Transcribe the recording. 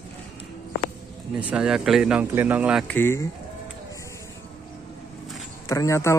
Ini saya kelinong-kelinong lagi. Ternyata